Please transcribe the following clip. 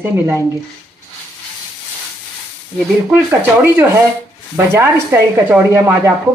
से मिलाएंगे। ये बिल्कुल कचौड़ी जो है बाजार स्टाइल कचौड़ी हम आज आपको।